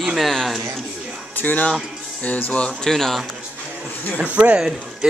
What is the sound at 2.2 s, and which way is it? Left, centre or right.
Speech, left.